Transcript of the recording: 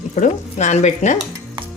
ఇప్పుడు నానబెట్టిన